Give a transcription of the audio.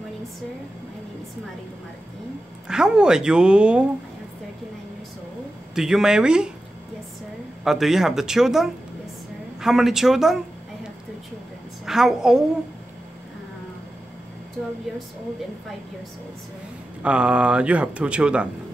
Morning, sir. My name is Marilu Martin. How old are you? I am 39 years old. Do you marry? Yes, sir. Do you have the children? Yes, sir. How many children? I have two children, sir. How old? 12 years old and 5 years old, sir. You have two children.